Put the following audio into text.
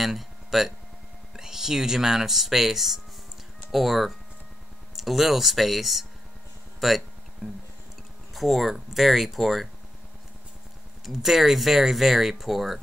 But huge amount of space, or little space, but poor, very poor, very, very, very poor.